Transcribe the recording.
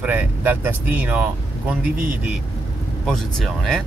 Dal tastino condividi posizione.